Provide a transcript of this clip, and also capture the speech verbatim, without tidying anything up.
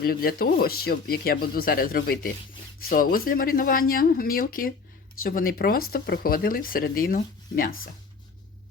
Для того, щоб, як я буду зараз робити соус для маринування гомілки, щоб вони просто проходили всередину м'яса.